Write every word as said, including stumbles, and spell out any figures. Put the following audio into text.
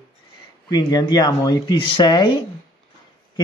Quindi andiamo I P sei.